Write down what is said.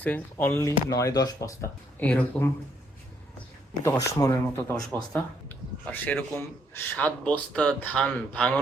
Only 9-10 বস্তা, এরকম 10 মনের মতো 10 বস্তা, আর সেরকম 7 বস্তা ধান ভাঙানো।